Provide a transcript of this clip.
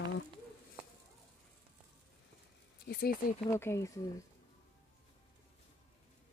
You see pillowcases.